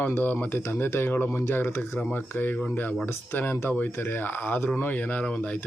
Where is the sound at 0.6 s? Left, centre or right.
Left.